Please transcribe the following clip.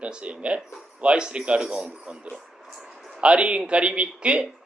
செய்யுங்க, voice record உங்களுக்கு வந்துடும். அறியும் கருவிக்கு.